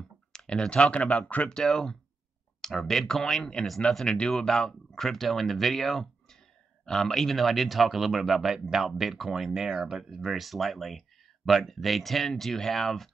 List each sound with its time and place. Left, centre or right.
0.3 s computer keyboard: centre
0.9 s speech: left
1.5 s speech: centre